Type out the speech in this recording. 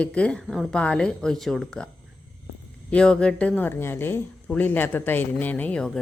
നമ്മൾ പാല് ഒഴിച്ചു കൊടുക്കുക. യോഗേർട്ട് എന്ന് പറഞ്ഞാൽ പുളിയില്ലാത്ത തൈരിനെയാണ് യോഗേർട്ട്.